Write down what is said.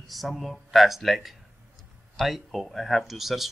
Some more tasks like IO. I have to search.